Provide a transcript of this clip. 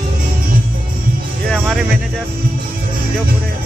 ये हमारे मैनेजर जो पूरे।